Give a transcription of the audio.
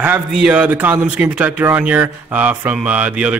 I have the condom screen protector on here from the other